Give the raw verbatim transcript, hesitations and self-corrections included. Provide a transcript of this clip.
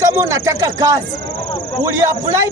Kama unataka kazi, uliapply.